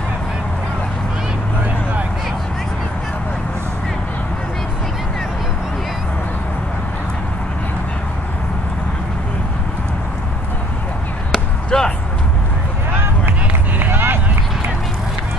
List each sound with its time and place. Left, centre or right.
11.3 s basketball bounce: centre
13.7 s run: right